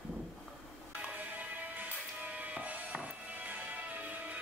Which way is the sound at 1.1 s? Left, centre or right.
Right.